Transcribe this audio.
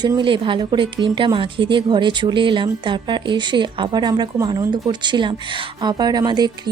মিলে ভালো করে ক্রিমটা মাখিয়ে দিয়ে ঘরে চলে এলাম। তারপর এসে আবার আমরা খুব আনন্দ করছিলাম। আবার আমাদের।